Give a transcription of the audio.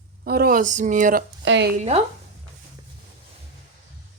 Розмір L.